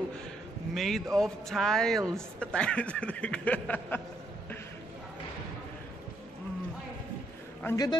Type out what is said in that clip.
Made of tiles. Tiles talaga. Ang ganda.